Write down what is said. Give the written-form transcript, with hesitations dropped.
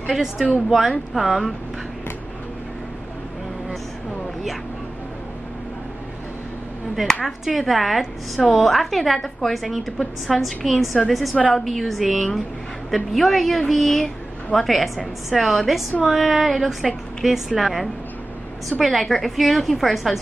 I just do one pump. And so yeah. And then after that, of course, I need to put sunscreen. So this is what I'll be using, the Biore UV Water Essence. So this one, it looks like this lang. Super light. If you're looking for a sunscreen,